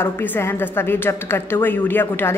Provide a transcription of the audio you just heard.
आरोपी से अहम दस्तावेज जब्त करते हुए यूरिया घोटाले।